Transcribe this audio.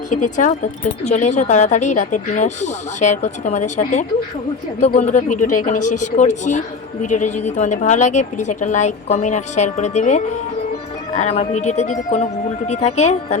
খেতে চাও তো চলে এসো তাড়াতাড়ি, রাতের ডিনার শেয়ার করছি তোমাদের সাথে। তো বন্ধুরা, ভিডিওটা এখানে শেষ করছি। ভিডিওটা যদি তোমাদের ভালো লাগে প্লিজ একটা লাইক, কমেন্ট আর শেয়ার করে দেবে। আর আমার ভিডিওতে যদি কোনো ভুল ত্রুটি থাকে তাহলে।